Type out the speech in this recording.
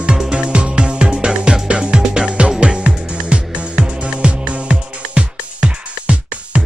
No way.